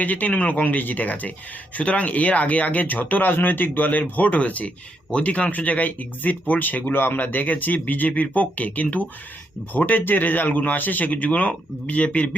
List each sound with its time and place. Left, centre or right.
0.0 s speech: left